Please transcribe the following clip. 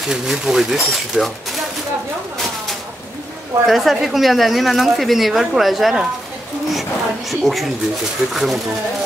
Qui est venu pour aider, c'est super. Ça fait combien d'années maintenant que tu es bénévole pour la JAL? J'ai aucune idée, ça fait très longtemps.